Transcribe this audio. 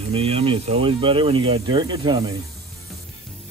Yummy, yummy. It's always better when you got dirt in your tummy.